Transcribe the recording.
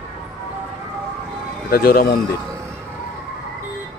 এটা জোড়া মন্দির।